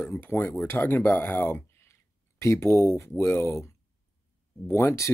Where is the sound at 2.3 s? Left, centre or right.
Left.